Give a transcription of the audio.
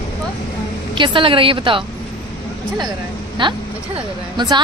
कैसा लग रहा है ये बताओ? अच्छा लग रहा है। हाँ? अच्छा लग रहा है। मजा।